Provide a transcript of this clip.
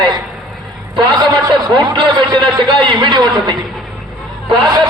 తోకమట్ట గూట్లో పెట్టినట్టుగా ఇమిడి ఉంటుంది. తోక.